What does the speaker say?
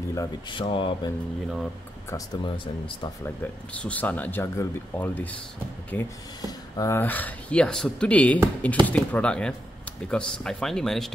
Leelavid shop and, you know, customers and stuff like that. Susah nak juggle with all this. Okay, yeah, so today, interesting product, because I finally managed to